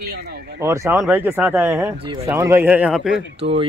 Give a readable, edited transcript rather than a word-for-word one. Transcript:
और सावन भाई के साथ आए हैं। जी भाई। सावन भाई है यहाँ पे। तो।